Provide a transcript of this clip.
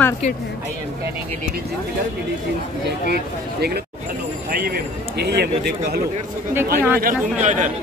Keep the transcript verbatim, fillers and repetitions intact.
Market है। आइए हम क्या लेंगे, ladies jeans ladies jeans jacket देख लो। हेलो आइए मैम, यही है वो देखो। हेलो देखो यहाँ इतना सारा।